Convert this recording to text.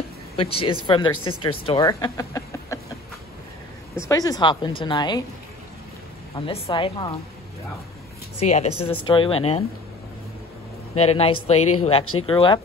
Which is from their sister store. This place is hopping tonight. On this side, huh? Yeah. So yeah, this is the store we went in. Met a nice lady who actually grew up.